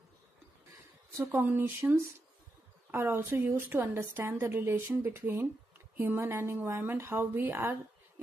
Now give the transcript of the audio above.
So cognitions are also used to understand the relation between human and environment, how we are